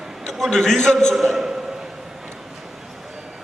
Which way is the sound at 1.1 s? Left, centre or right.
Centre.